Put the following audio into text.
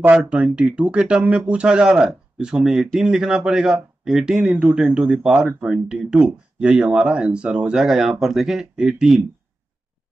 Power 22 के term में पूछा जा रहा है, इसको हमें 18 लिखना पड़ेगा, 18 into 10 to the power 22, यही हमारा आंसर हो जाएगा। यहाँ पर देखें 18।